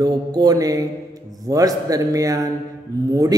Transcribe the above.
લોકોને વર્ષ દરમિયાન મૂડી.